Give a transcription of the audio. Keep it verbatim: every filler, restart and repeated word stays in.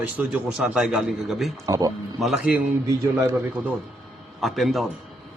Studio kung saan tayo galing kagabi. Opo. Malaki yung video library ko doon. Up and down.